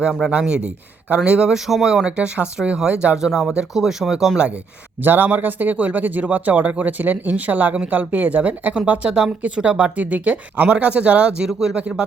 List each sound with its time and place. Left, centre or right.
0.3 s speech: right
1.5 s speech: centre
2.1 s speech: right
5.0 s speech: right
8.9 s speech: right
11.4 s speech: centre
11.8 s speech: right